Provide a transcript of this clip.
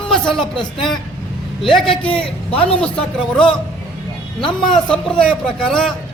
ನಮ್ಮ ಸಣ್ಣ ಪ್ರಶ್ನೆ, ಲೇಖಕಿ ಭಾನು ಮುಷ್ತಾಕ್ರವರು ನಮ್ಮ ಸಂಪ್ರದಾಯ ಪ್ರಕಾರ.